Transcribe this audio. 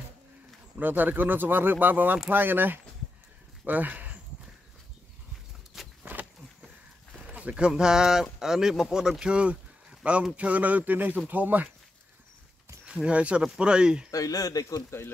មិនដឹងថាគុណសវណ្ណរើបានប្រហែលផ្លែណាបាទសង្ឃឹមថានេះបងប្អូនដើមឈើនៅទីនេះធំធំណាហើយសិតតែព្រៃ ទៅលើដេគុណទៅ។